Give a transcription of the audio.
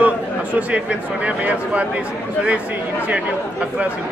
Associate with Sonia Mayers for this Swadeshi initiative across India.